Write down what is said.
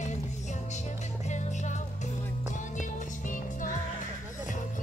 Jak się wytężał, to nie udźwignął.